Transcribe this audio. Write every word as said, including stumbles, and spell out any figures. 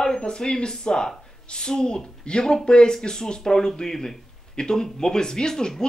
На свої місця. Суд, Європейський суд з прав людини. І тому ми, звісно ж, будемо.